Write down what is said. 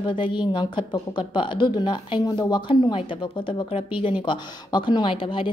ꯗꯒꯤ ꯉꯥꯡꯈꯠꯄ ꯈꯣꯠꯀꯠꯄ ꯑꯗꯨꯗꯨꯅ ꯑꯩꯉꯣꯟꯗ ꯋꯥꯈꯜ ꯅꯨꯡꯉꯥꯏꯇꯕ ꯈꯣꯠꯇꯕ ꯈꯔ ꯄꯤꯒꯅꯤꯀꯣ꯫ ꯋꯥꯈꯜ ꯅꯨꯡꯉꯥꯏꯇꯕ ꯍꯥꯏꯗꯤ।